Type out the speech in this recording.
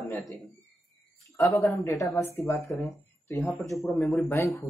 में आते हैं। अब अगर हम डेटा बस की बात करें तो यहाँ पर जो पूरा मेमोरी बैंक।